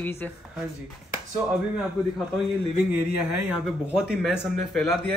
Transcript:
से। हाँ जी, सो अभी मैं आपको दिखाता हूँ, ये लिविंग एरिया है। यहाँ पे बहुत ही मैस हमने फैला दिया।